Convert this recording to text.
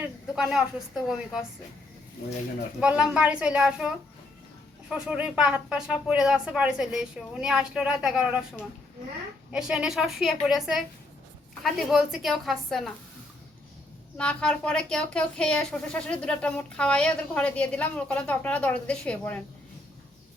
দোকানে অসুস্থ, বমি করছে। বললাম বাড়ি চলে আসো, শ্বশুরের পা হাত পা সব পড়ে যাচ্ছে, বাড়ি চলে এসো। উনি আসলো রাত 11টার সময়। এসে এনে সব শুয়ে পড়েছে। খাতি বলছে কেউ খাচ্ছে না। না খাওয়ার পরে কেউ কেউ খেয়ে শ্বশুর শাশুড়ি দুটো একটা মুঠ খাওয়াইয়ে ওদের ঘরে দিয়ে দিলাম। বললাম তো আপনারা দরজা দিয়ে শুয়ে পড়েন।